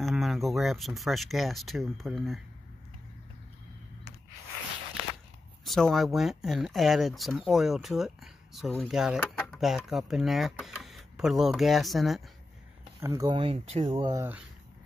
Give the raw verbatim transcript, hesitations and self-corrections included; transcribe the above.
I'm gonna go grab some fresh gas too and put in there. So I went and added some oil to it. So we got it back up in there. Put a little gas in it. I'm going to uh,